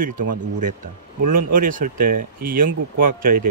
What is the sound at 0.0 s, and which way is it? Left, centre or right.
Speech, right.